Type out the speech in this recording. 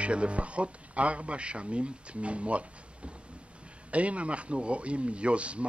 שלפחות 4 שנים תמימות אין אנחנו רואים יוזמה.